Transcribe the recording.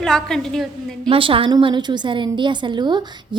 Blog continue అవుతుందండి. మా షాను మను చూసారండి, అసలు.